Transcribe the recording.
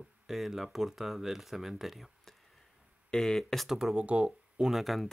en la puerta del cementerio. Esto provocó una cantidad